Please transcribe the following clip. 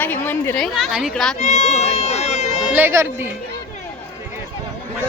हे मंदिर आहे आणि इकडं आतमध्ये खोल आहे. लय गर्दी.